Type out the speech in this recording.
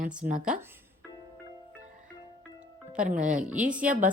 சொன்னாக்கா பாருங்கள், ஈஸியாக பஸ்.